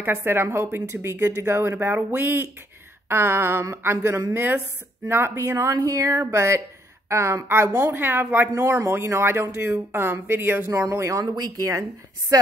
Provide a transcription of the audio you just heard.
Like I said, I'm hoping to be good to go in about a week. I'm going to miss not being on here, but I won't have like normal, you know, I don't do videos normally on the weekend.